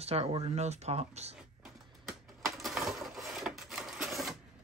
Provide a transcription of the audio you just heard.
Start ordering those pops.